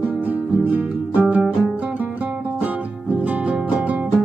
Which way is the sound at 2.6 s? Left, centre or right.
Right.